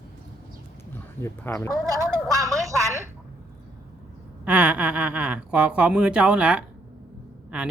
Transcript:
หยุดภาพ มือฉันขวามือฉัน ขวามือเจ้านั่นแหละ